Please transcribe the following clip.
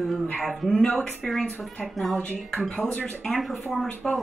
Who have no experience with technology, composers and performers both.